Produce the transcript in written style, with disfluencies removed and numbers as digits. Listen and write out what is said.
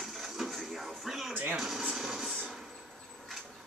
Losing Alpha. Damn, that was close.